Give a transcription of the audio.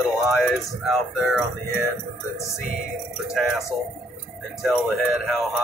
Little eyes out there on the end that see the tassel and tell the head how high.